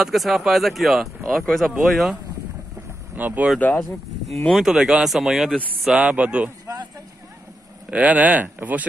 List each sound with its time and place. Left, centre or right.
0.0 s speech: centre
3.2 s speech: right
3.5 s speech: left
4.5 s speech: centre; by 6.5 s right
7.9 s speech: right